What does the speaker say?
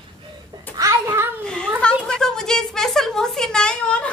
आज हम हमको तो मुझे स्पेशल मौसी नहीं हो।